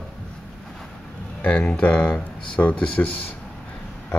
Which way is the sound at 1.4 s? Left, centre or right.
Left.